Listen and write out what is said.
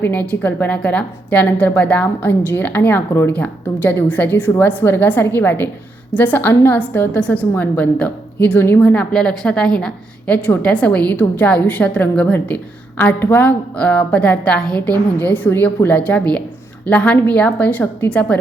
पिण्याची कल्पना करा. त्यानंतर बदाम, अंजीर आणि अक्रोड घ्या. तुमच्या दिवसाची सुरुवात स्वर्गासारखी वाटेल. जसं अन्न असतं तसंच मन बनतं, ही जुनी म्हण आपल्या लक्षात आहे ना? या छोट्या सवयी तुमच्या आयुष्यात रंग भरतील. आठवा पदार्थ आहे ते म्हणजे सूर्यफुलाच्या बिया. लहान बिया पण शक्तीचा.